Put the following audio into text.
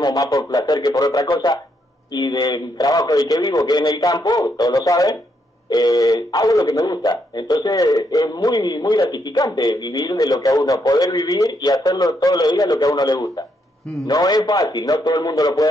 Más por placer que por otra cosa, y del trabajo del que vivo, que es en el campo, todos lo saben, hago lo que me gusta. Entonces es muy, muy gratificante vivir de lo que a uno, poder vivir y hacerlo todos los días lo que a uno le gusta. No es fácil, no todo el mundo lo puede.